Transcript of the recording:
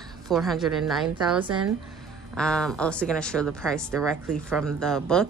409,000. Also going to show the price directly from the book.